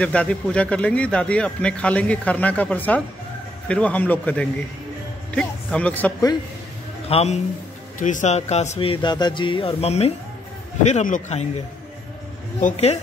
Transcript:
जब दादी पूजा कर लेंगी, दादी अपने खा लेंगी खरना का प्रसाद, फिर वो हम लोग को देंगी, ठीक। हम लोग सब कोई, हम, ट्विशा, काशवी, दादाजी और मम्मी, फिर हम लोग खाएंगे। ओके।